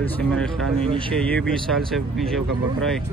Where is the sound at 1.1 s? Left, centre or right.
Centre.